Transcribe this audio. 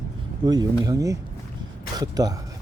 영향이 컸다.